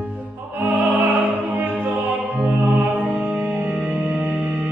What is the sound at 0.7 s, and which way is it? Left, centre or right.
Music, right.